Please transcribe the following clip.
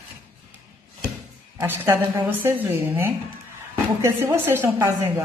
Acho que tá dando pra vocês verem, né? Porque se vocês estão fazendo